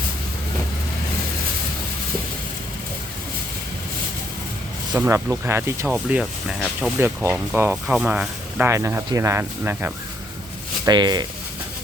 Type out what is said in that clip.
สำหรับลูกค้าที่ชอบเลือกนะครับ ชอบเลือกของก็เข้ามาได้นะครับที่ร้านนะครับ แต่